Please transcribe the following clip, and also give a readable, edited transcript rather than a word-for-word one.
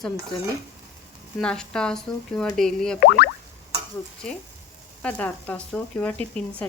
चमचमीत नाश्ता असो किंवा डेली आपले रोजचे पदार्थ असो किंवा टिफिनसाठी.